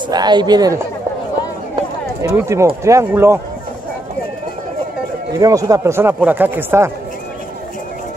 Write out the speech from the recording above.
Ahí viene el último triángulo. Y vemos una persona por acá que está.